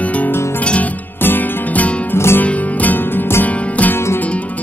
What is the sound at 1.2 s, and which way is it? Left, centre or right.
Music, left.